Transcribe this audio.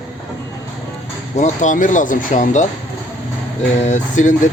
Buna tamir lazım şu anda. Silindir.